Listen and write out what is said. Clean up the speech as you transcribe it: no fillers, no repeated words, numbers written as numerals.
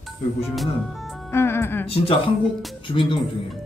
여기 보시면은 진짜 한국 주민등록증이에요.